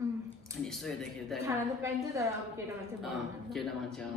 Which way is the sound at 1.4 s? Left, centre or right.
Centre.